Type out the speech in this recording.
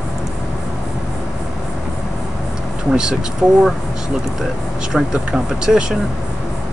26.4. Let's look at that strength of competition.